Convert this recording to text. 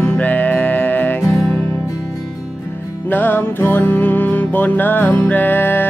แรง น้ำทนปนน้ำแร